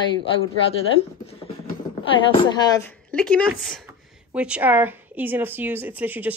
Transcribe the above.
I would rather them. I also have LickiMats, which are easy enough to use. It's literally just